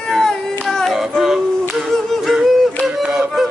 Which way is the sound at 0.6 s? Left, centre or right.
Centre.